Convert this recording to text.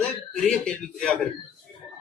பெரிய கேள்விக்குறியாக இருக்கு.